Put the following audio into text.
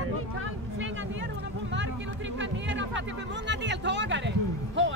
Ni kan slänga ner honom på marken och trycka ner honom för att det är för många deltagare.